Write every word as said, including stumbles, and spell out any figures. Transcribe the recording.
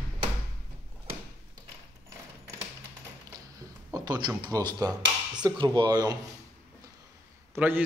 Вот очень просто. Закрываем. Дорогие